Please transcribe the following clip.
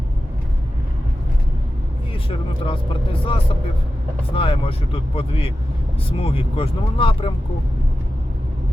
І ширину транспортних засобів. Знаємо, що тут по дві смуги в кожному напрямку.